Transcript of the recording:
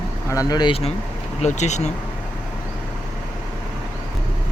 ఆడ అన్లోడ్ చేసినాం, ఇట్లా వచ్చేసినాం.